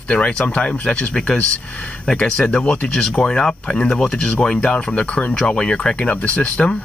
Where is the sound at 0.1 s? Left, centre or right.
Centre.